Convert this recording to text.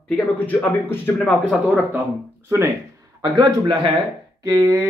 ठीक है, मैं कुछ अभी कुछ जुमले मैं आपके साथ और रखता हूं, सुने। अगला जुमला है कि।